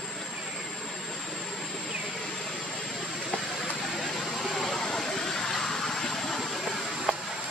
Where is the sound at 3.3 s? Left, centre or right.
Centre.